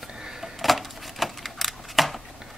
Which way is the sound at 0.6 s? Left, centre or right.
Centre.